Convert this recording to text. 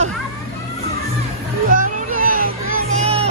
I don't know, Grandma.